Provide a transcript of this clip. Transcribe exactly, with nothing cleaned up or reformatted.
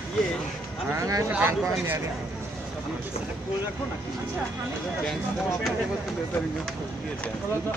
Ang.